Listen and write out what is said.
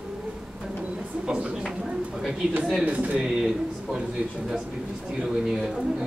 По статистике. А какие-то сервисы используете для сплит-тестирования? Ну,